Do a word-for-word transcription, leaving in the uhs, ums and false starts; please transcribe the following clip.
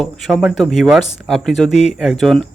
সম্মানিত ভিউয়ার্স, আপনি যদি একজন